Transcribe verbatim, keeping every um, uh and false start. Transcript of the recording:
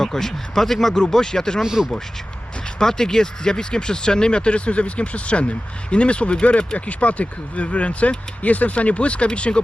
Patyk ma grubość, ja też mam grubość. Patyk jest zjawiskiem przestrzennym, ja też jestem zjawiskiem przestrzennym. Innymi słowy, biorę jakiś patyk w, w ręce i jestem w stanie błyskawicznie go